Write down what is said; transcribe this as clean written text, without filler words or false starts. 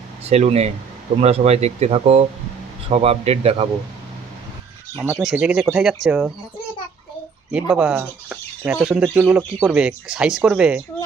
সেলুনে। তোমরা সবাই দেখতে থাকো, সব আপডেট দেখাবো। মামা, তুমি সেজে গেজে কোথায় যাচ্ছ? এ বাবা, তুমি এত সুন্দর চুলগুলো কি করবে? সাইজ করবে?